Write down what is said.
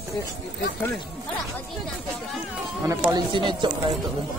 Ana polisi nih, cuk, kayak itu.